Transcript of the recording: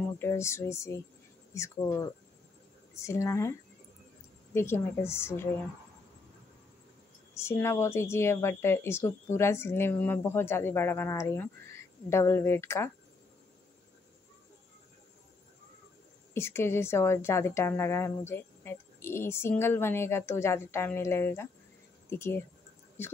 मोटे वाली सुई से इसको सिलना है। देखिए मैं कैसे सिल रही हूँ। सिलना बहुत इजी है, बट इसको पूरा सिलने में मैं बहुत ज़्यादा बड़ा बना रही हूँ, डबल वेट का। इसके वजह से और ज़्यादा टाइम लगा है मुझे। नहीं तो सिंगल बनेगा तो ज़्यादा टाइम नहीं लगेगा। देखिए इसको।